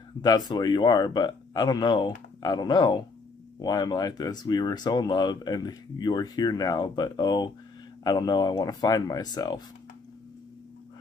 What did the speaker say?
That's the way you are, but I don't know why I'm like this. We were so in love, and you're here now, but oh, I don't know, I want to find myself.